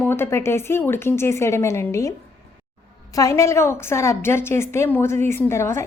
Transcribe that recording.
మూత పెట్టేసి ఉడికించేసేయడమేనండి. ఫైనల్గా ఒకసారి అబ్జర్వ్ చేస్తే మూత తీసిన తర్వాత.